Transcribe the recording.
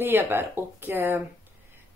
Lever och.